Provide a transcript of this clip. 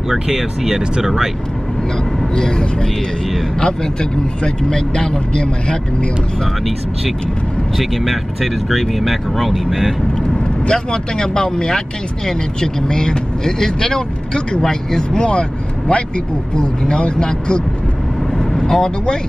Where KFC at is to the right. No, yeah, that's right. Yeah. I've been taking them straight to McDonald's, get them a Happy Meal or something. No, I need some chicken. Chicken, mashed potatoes, gravy, and macaroni, man. That's one thing about me. I can't stand that chicken, man. They don't cook it right. It's more white people food, you know. It's not cooked all the way.